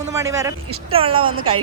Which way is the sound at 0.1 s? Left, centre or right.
Centre.